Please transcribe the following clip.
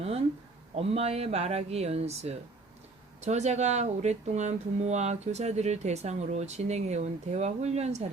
엄마의 말하기 연습. 저자가 오랫동안 부모와 교사들을 대상으로 진행해온 대화 훈련.